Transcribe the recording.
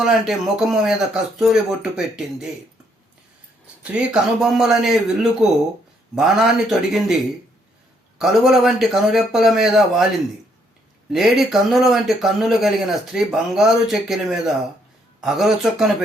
లాంటి ముఖము మీద కస్తూరి బొట్టు పెట్టింది. స్త్రీ కనుబొమ్మలనే విల్లుకు బాణాన్ని తొడిగింది. కలువల వంటి కనురెప్పల మీద వాలింది. లేడి కన్నుల వంటి కన్నులు కలిగిన స్త్రీ బంగారు చెక్కిల మీద అగరు చుక్కను.